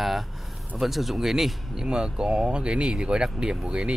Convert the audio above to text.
Vẫn sử dụng ghế nỉ, nhưng mà có ghế nỉ thì có đặc điểm của ghế nỉ.